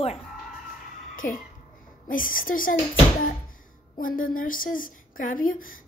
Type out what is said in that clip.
Okay, my sister said it's that when the nurses grab you,